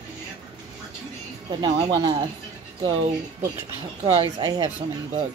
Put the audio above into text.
But no, I want to go book. Guys, I have so many books.